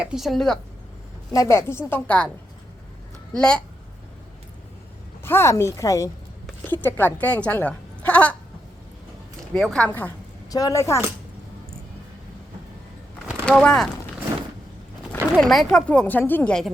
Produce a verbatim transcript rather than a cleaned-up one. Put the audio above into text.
ที่ฉันเลือก ในแบบที่ฉันต้องการ และ ถ้ามีใครคิดจะกลั่นแกล้งฉันเหรอ Welcome ค่ะ เชิญเลยค่ะ เพราะว่า คุณเห็นไหมครอบครัวของฉันยิ่งใหญ่ขนาด